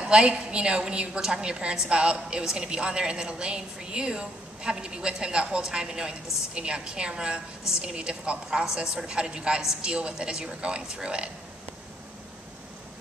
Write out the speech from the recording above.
Like, you know, when you were talking to your parents about it was going to be on there, and then Elaine, for you, having to be with him that whole time and knowing that this is going to be on camera, this is going to be a difficult process, sort of how did you guys deal with it as you were going through it?